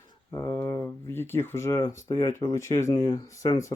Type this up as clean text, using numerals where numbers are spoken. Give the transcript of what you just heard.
В яких вже стоять величезні сенсорні.